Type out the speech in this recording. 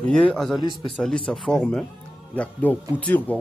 Ye azali spécialiste ya forme ya donc couture quoi.